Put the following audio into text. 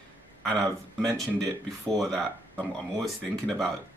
And I've mentioned it before that I'm always thinking about